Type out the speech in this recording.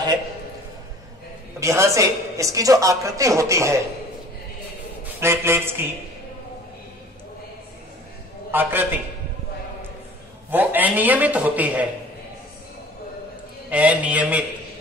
है। अब यहां से इसकी जो आकृति होती है प्लेटलेट्स की आकृति, वो अनियमित होती है, अनियमित।